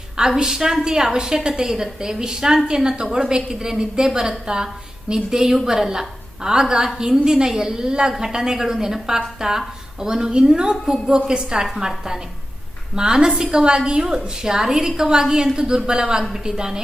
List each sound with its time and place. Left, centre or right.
0.2 s a woman's voice: centre